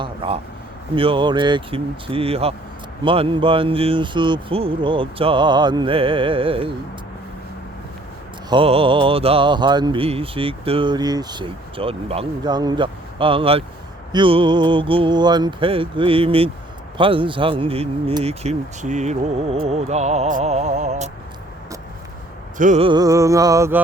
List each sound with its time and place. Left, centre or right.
0.0 s a sound: right
0.9 s speech: centre
8.4 s speech: right
22.5 s mantra: right; by 23.8 s centre